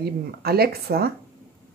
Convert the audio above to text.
Lieben Alexa.